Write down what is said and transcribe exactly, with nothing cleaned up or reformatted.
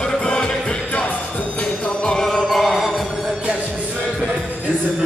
Burning victor. The victor, all along. Catch me slipping. Is it?